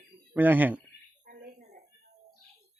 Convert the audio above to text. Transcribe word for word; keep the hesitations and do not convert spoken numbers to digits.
ไม่ยังแห้ง